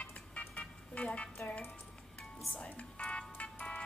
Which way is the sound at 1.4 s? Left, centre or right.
Left.